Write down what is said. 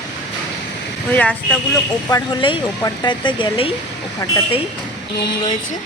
ওই রাস্তাগুলো ওপার হলেই, ওপারটাতে গেলেই ওখানটাতেই রুম রয়েছে।